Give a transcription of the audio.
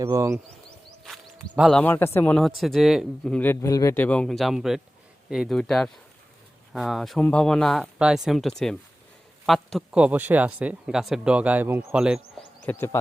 এবং ভালো। আমার কাছে মনে হচ্ছে যে রেড ভেলভেট এবং জাম্বুরেড এই দুইটার সম্ভাবনা প্রায় same to same. পার্থক্য অবশ্যই আছে গাছের ডগা এবং ফলের ক্ষেত্রে।